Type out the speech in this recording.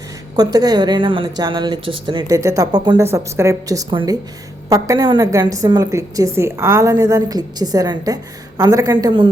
కొత్తగా ఎవరైనా మన ఛానల్ని చూస్తున్నట్టయితే తప్పకుండా సబ్స్క్రైబ్ చేసుకోండి. పక్కనే ఉన్న గంట సింబల్ క్లిక్ చేసి ఆల్ అనే దాన్ని క్లిక్ చేశారంటే అందరికంటే ముందు.